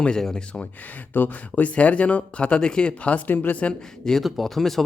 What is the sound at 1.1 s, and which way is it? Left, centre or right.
Speech, left.